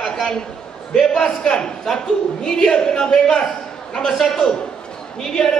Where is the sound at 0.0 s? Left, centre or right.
Centre.